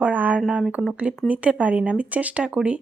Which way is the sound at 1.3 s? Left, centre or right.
Right.